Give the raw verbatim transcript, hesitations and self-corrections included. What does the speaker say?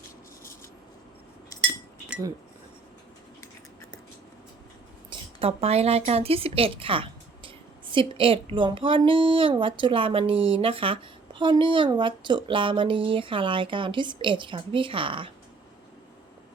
ต่อไปรายการที่สิบเอ็ดค่ะ สิบเอ็ด หลวงพ่อเนื่องวัดจุฬามณีนะคะ พ่อเนื่องวัดจุฬามณีค่ะ รายการที่สิบเอ็ดค่ะพี่ๆขา